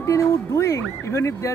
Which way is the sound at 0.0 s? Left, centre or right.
Left.